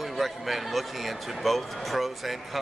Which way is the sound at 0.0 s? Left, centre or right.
Centre.